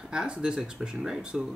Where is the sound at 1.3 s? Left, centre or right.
Centre.